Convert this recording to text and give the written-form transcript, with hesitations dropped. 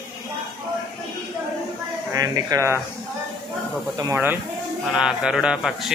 And ఇక్కడ ఒక కొత్త మోడల్ మన గరుడ పక్షి.